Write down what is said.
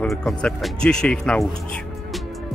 Konceptach. Gdzie się ich nauczyć?